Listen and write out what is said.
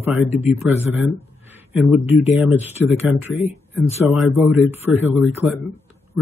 To be president and would do damage to the country. And so I voted for Hillary Clinton.